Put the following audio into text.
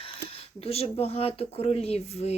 Дуже багато королів.